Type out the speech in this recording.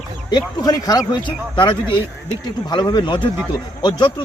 একটুখানি খারাপ হয়েছে, তারা যদি এই দিকটা একটু ভালোভাবে নজর দিত ও যত।